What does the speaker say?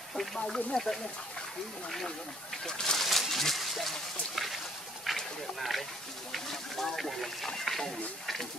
បាយយនេះទៅនេះ។